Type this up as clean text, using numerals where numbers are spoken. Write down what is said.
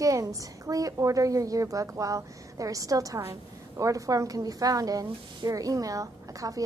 Begins. Quickly order your yearbook while there is still time. The order form can be found in your email. A copy.